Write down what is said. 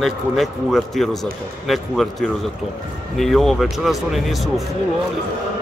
Neku uvertiru za to, neku uvertiru za to. Ni ovo večeras oni nisu u fullu, ali